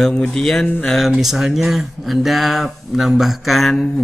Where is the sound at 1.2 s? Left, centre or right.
Centre.